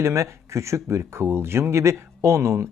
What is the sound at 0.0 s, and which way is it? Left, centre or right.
Speech, right.